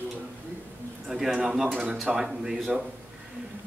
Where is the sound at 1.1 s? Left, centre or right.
Centre.